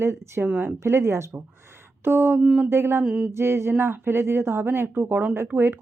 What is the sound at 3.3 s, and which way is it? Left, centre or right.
Speech, right.